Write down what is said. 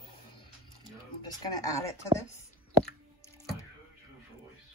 I'm just going to add it to this.